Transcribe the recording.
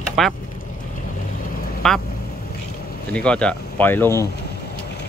ปั๊บ ปั๊บ ทีนี้ก็จะปล่อยลง